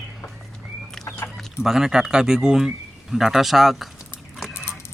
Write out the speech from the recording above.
বাগানে টাটকা বেগুন, ডাঁটা শাক।